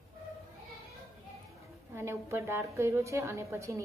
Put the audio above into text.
અને ઉપર ડાર્ક કર્યો છે અને પછી.